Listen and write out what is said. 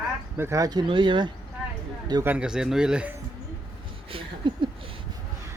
แม่ค้าชื่อนุ้ยใช่ไหม ใช่ เดียวกันกับเสียนุ้ยเลย